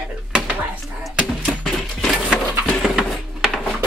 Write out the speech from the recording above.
Last time.